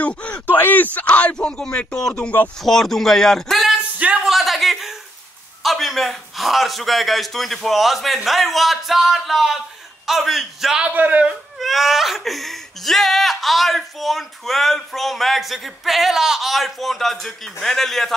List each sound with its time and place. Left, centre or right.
0.0 s speech: left
2.6 s speech: centre
4.2 s a sound: centre
5.6 s speech: centre
10.9 s a man's voice: right
11.2 s speech: centre